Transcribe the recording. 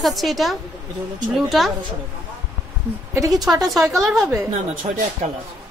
দেখাচ্ছি এটা ব্লুটা। এটা কি ছয়টা ছয় কালার হবে? না না, ছয়টা এক কালার।